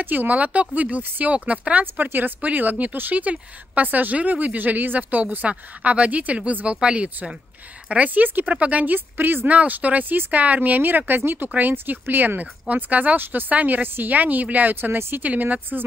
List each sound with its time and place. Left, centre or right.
0.0 s speech: right
9.5 s speech: right
13.8 s speech: right
15.2 s speech: right